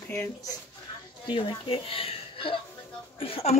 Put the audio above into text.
Pants. Do you like it? I'm